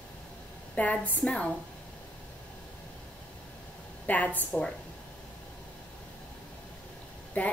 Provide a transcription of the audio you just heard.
Bad smell. Bad sport. Bet.